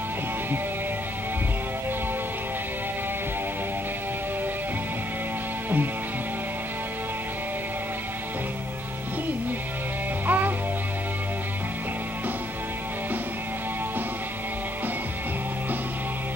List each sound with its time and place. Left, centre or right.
10.2 s music: right